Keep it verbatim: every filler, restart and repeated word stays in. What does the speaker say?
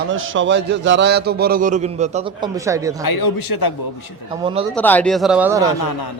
মানুষ সবাই যে- যারা এত বড় গরু কিনবে তাদের কম বেশি আইডিয়া থাকে। অবশ্যই থাকবো, অবশ্যই থাকবো। এমন না যে তারা আইডিয়া ছাড়া বাজার আসে। না না না।